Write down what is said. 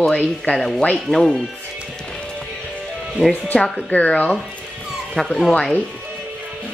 Boy, he's got a white nose. There's the chocolate girl, chocolate and white.